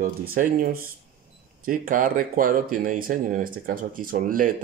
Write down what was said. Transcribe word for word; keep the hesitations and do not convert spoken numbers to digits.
Los diseños, ¿sí? Cada recuadro tiene diseño, en este caso aquí son letras.